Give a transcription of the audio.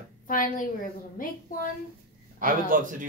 Finally, we were able to make one. I would love to do